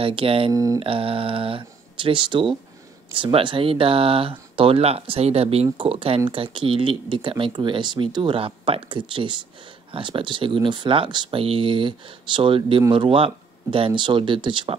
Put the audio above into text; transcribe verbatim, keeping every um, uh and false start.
Bahagian uh, trace tu, sebab saya dah tolak, saya dah bengkokkan kaki lead dekat micro U S B tu rapat ke trace. Ha, sebab tu saya guna flux supaya solder meruap dan solder tu cepat.